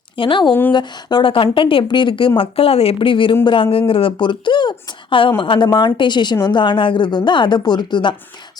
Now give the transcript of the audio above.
ஏன்னா உங்களோட கண்டென்ட் எப்படி இருக்குது, மக்கள் அதை எப்படி விரும்புகிறாங்கங்கிறத பொறுத்து அந்த மானிட்டைசேஷன் வந்து ஆன் ஆகுறது வந்து அதை பொறுத்து தான்.